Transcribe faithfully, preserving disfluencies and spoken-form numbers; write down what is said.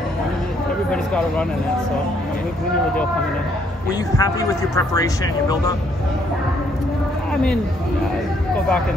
I mean, everybody's got a run in it, so you know, we, we knew the deal coming in. Were you happy with your preparation and your build-up? I mean, I go back and